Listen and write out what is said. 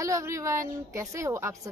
Hello everyone, कैसे हो आप सब?